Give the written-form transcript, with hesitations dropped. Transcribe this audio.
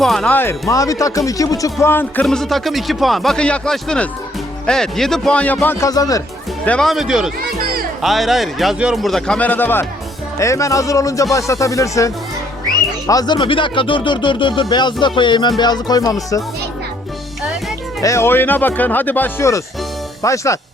Puan, hayır. Mavi takım 2,5 puan, kırmızı takım 2 puan. Bakın yaklaştınız. Evet, 7 puan yapan kazanır. Devam ediyoruz. Hayır hayır, yazıyorum burada, kamerada var. Eymen hazır olunca başlatabilirsin. Hazır mı? Bir dakika, dur dur dur dur dur. Beyazı da koy Eymen, beyazı koymamışsın. Oyuna bakın. Hadi başlıyoruz. Başlat.